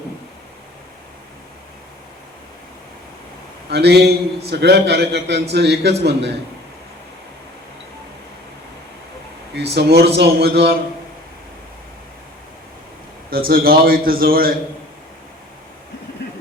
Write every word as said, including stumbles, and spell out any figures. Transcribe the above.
आणि सगळ्या कार्यकर्त्यांचं एकच म्हणणं आहे की समोरचा उमेदवार, त्याचं गाव इथं जवळ आहे.